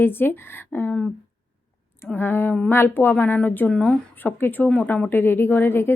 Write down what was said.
এই যে মালপোয়া বানানোর জন্য সব কিছু মোটামুটি রেডি করে রেখে।